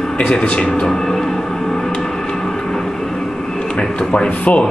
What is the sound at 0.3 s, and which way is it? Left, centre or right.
Speech, centre.